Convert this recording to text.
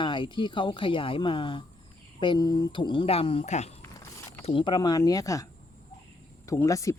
ายที่เขาขยายมา เป็นถุงดำค่ะ ถุงประมาณนี้ค่ะ ถุงละ10